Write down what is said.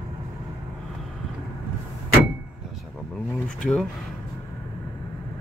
Does have a moonroof too.